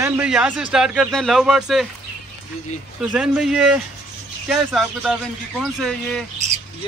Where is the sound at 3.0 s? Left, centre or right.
Centre.